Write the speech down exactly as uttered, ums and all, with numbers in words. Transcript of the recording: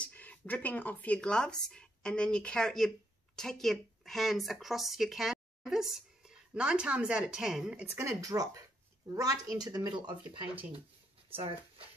dripping off your gloves, and then you carry, you take your hands across your canvas, nine times out of ten, it's gonna drop right into the middle of your painting. So.